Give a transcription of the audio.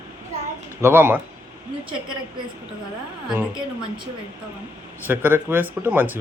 లవామా? నువ్వు చక్కెర ఎక్కువ వేసుకుంటావు కదా, అందుకే నువ్వు మంచిగా పెడతావు అని. చక్కెర ఎక్కువ వేసుకుంటే మంచిగా.